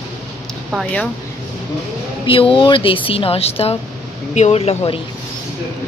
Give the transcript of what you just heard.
पाया, प्योर देसी नाश्ता, प्योर लाहौरी।